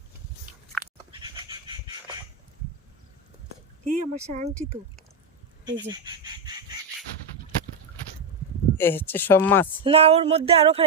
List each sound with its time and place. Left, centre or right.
1.2 s a sound: centre
3.8 s speech: right
5.6 s fowl: centre
8.8 s speech: centre
9.8 s speech: centre